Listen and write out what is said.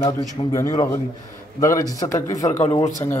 چې مونږ بیا نه راغلي. دغه چې څه تکلیف ورکولو اوس څنګه؟